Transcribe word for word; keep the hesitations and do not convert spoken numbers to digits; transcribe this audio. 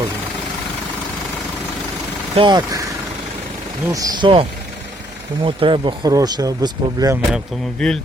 Так, ну що, кому треба хороший безпроблемний автомобіль.